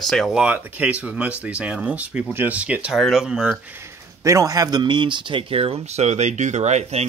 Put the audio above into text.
Say a lot the case with most of these animals. People just get tired of them, or they don't have the means to take care of them, so they do the right thing.